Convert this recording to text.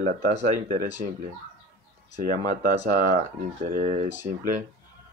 La tasa de interés simple se llama tasa de interés simple.